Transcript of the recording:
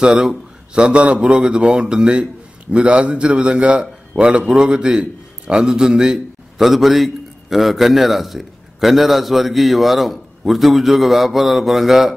సంతాన పురోగతి బాగుంటుంది. మీరు ఆశించిన విధంగా వాళ్ళ పురోగతి అందుతుంది. తదుపరి కన్యారాశి. కన్యారాశి వారికి ఈ వారం వృత్తి ఉద్యోగ వ్యాపారాల పరంగా.